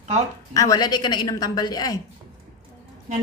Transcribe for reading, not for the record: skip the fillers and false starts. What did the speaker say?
Kaut. Ah, wala di ka na inom tambal di ay.